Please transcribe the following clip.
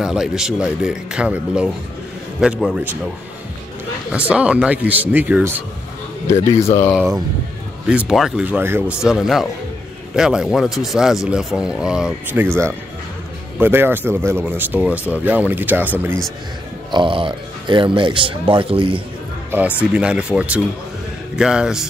Not like this shoe like that? Comment below. Let your boy Rich know. I saw on Nike sneakers that these Barkleys right here was selling out. They had like one or two sizes left on SNKRS app, but they are still available in stores. So if y'all want to get y'all some of these Air Max Barkley CB94 2, guys.